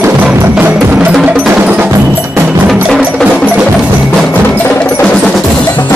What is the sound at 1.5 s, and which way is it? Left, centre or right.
Tubular bells, centre.